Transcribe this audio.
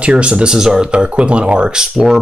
Here, so this is our equivalent of our Explorer.